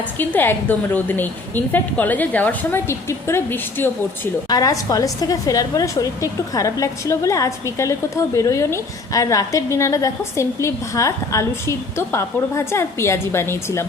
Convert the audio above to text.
আজ কিন্তু একদম রোদ নেই। ইনফ্যাক্ট কলেজে যাওয়ার সময় টিপটিপ করে বৃষ্টিও পড়ছিল। আর আজ কলেজ থেকে ফেরার পরে শরীরটা একটু খারাপ লাগছিল বলে আজ বিকালে কোথাও বেরোইও নি। আর রাতের ডিনারে দেখো সিম্পলি ভাত, আলু সিদ্ধ, পাঁপড় ভাজা আর পেঁয়াজি বানিয়েছিলাম।